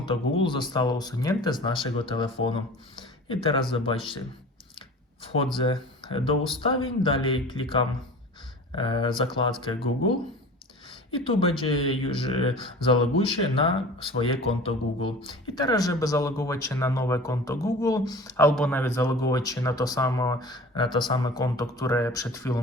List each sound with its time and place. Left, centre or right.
0.4 s speech: centre
5.6 s speech: left
10.8 s speech: left